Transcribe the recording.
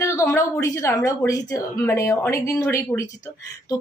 তো তোমরাও পরিচিত, আমরাও পরিচিত, মানে অনেক দিন ধরেই পরিচিত। তো।